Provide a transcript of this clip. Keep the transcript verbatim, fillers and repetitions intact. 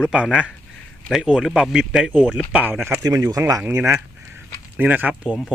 หรือเปล่านะ ไดโอดหรือเปล่า bridge ไดโอดหรือเปล่านะครับ ที่มันอยู่ข้างหลังนี่นะ นี่นะครับผม.